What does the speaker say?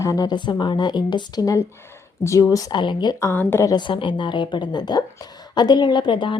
ദഹനരസമാണ് intestinal juice അല്ലെങ്കിൽ ആന്ത്രരസം എന്നറിയപ്പെടുന്നത്. അതിലുള്ള പ്രധാന